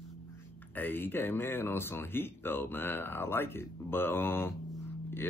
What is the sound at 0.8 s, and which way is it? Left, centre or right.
Speech, left.